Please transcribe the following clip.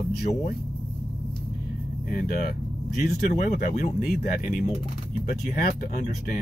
Joy. And Jesus did away with that. We don't need that anymore. But you have to understand.